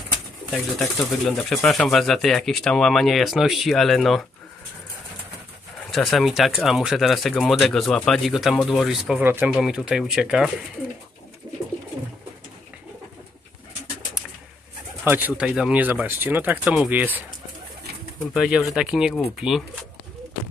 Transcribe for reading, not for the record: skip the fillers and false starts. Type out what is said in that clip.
Także tak to wygląda. Przepraszam Was za te jakieś tam łamanie jasności, ale no czasami tak. A muszę teraz tego młodego złapać i go tam odłożyć z powrotem, bo mi tutaj ucieka. Chodź tutaj do mnie, zobaczcie. No tak to mówię, jest. Bym powiedział, że taki niegłupi.